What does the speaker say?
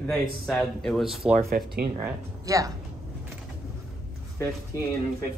They said it was floor 15, right? Yeah. 15,